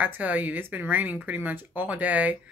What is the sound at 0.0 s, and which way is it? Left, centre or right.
Speech, right.